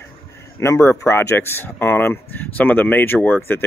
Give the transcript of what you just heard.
Number of projects on them. Some of the major work that they